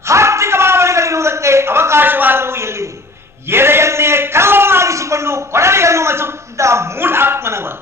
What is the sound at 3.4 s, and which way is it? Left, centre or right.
A man's voice, right.